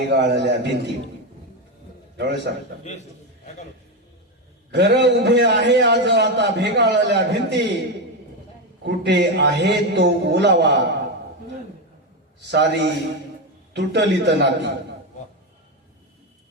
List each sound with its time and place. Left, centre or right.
0.1 s a man's voice: right
2.1 s a man's voice: right
4.7 s a man's voice: right
8.8 s a man's voice: right
12.5 s a man's voice: right